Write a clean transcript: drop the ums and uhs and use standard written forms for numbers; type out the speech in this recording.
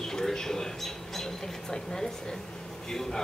Where Chile. I don't think it's like medicine. Few.